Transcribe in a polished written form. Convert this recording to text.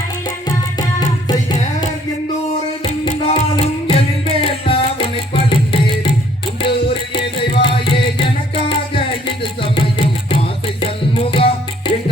செய்யர் எந்தூர் இருந்தாலும் எழில்வேலா உன்னை பணிந்தேன். உந்தூரில் ஏதைவாயே எனக்காக இது சமயம் ஆசை சண்முகா.